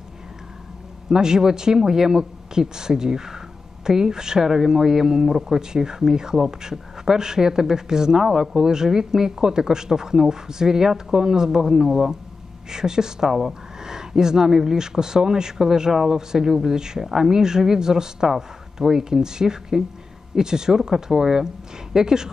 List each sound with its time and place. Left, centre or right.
1.0 s speech: right
17.0 s speech: centre
17.3 s speech: right